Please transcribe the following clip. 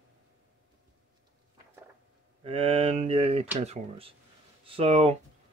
And yay, Transformers. So.